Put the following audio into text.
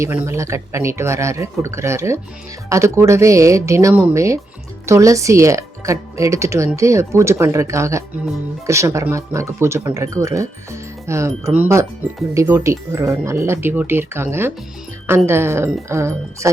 தீவனமெல்லாம் cut பண்ணிட்டு வராரு, கொடுக்குறாரு. அது கூடவே தினமுமே துளசியை எடுத்துகிட்டு வந்து பூஜை பண்ணுறதுக்காக, கிருஷ்ண பரமாத்மாவுக்கு பூஜை பண்ணுறதுக்கு ஒரு ரொம்ப டிவோட்டி, ஒரு நல்ல டிவோட்டி இருக்காங்க. அந்த.